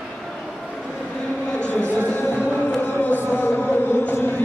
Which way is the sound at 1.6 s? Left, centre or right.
Right.